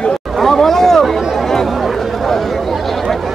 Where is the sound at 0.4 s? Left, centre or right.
Centre.